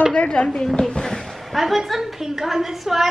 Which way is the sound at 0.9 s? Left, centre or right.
Centre.